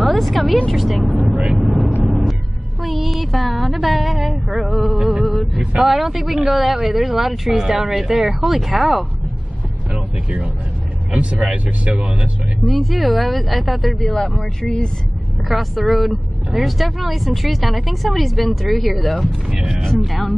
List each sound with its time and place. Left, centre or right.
0.0 s a woman's voice: centre
1.6 s vehicle: centre
2.0 s music: centre
2.8 s speech: centre
4.9 s music: centre
5.9 s speech: centre
9.9 s vehicle: right
11.1 s speech: right
12.6 s speech: centre
15.4 s speech: centre
19.4 s speech: centre
19.8 s speech: centre